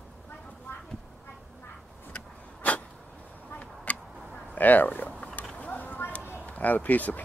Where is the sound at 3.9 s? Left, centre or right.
Left.